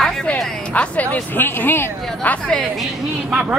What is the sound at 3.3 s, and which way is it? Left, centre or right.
Speech, centre.